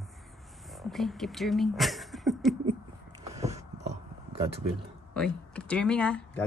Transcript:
Okay, keep dreaming. Oh, God's will. Oy, keep dreaming ah.